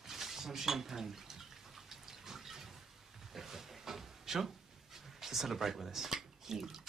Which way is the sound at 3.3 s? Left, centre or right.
Centre.